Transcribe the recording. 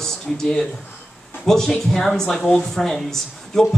You did. We'll shake hands like old friends. You'll